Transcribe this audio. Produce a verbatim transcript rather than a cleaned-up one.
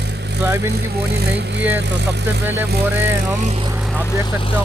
Soybean की बोनी नहीं की है। तो सबसे पहले बो रहे हैं हम, आप देख सकते हो।